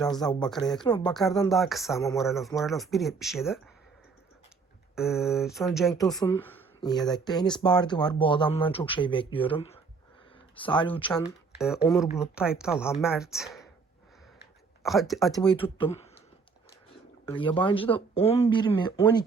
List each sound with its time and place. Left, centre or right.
0.0 s speech: centre
4.9 s speech: centre
11.6 s speech: centre
14.8 s speech: centre
17.2 s speech: centre